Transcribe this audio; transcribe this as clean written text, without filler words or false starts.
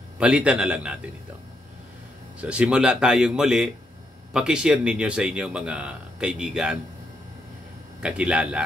Palitan na lang natin ito. So, simula tayong muli. Pakishare ninyo sa inyong mga kaibigan, kakilala.